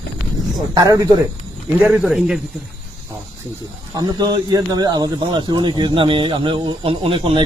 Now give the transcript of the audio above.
তারের ভিতরে, ইন্ডিয়ার ভিতরে। ইন্ডিয়ার ভিতরে। আমরা তো ইয়ের নামে, আমাদের বাংলাদেশের অনেকের নামে আমরা অনেক অন্যায়।